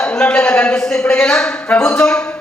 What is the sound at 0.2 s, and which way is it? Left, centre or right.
A woman's voice, left.